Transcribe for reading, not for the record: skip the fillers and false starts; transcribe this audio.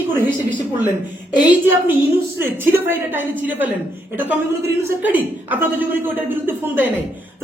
করে হেসে হেসে পড়লেন। এই যে আপনি ইউনূসরে ছিঁড়ে ফেলে টাইনে ছিঁড়ে ফেলেন, এটা তো আমি মনে করি ইউনূসের ক্রেডিট। আপনাদের যখন ওটার বিরুদ্ধে ফোন দেয় নাই।